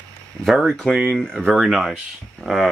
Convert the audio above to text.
Very clean, very nice.